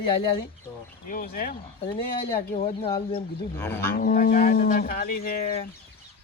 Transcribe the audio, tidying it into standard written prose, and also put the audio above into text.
આલ્યા. એવું છે એમ? અને નહીં આલ્યા કે હોજ ના હાલ એમ કીધું હતું. ગાય તો તાર ખાલી છે.